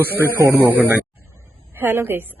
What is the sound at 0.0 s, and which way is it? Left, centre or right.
Speech, right.